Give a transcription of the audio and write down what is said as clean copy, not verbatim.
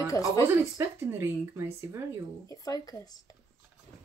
I wasn't expecting the ring, Macy, were you? It focused.